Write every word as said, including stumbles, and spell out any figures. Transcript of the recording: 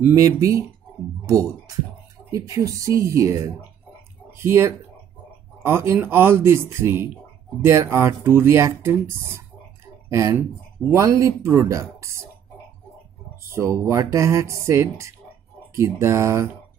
Maybe both. If you see here, here uh, in all these three there are two reactants and only products. So what I had said ki the.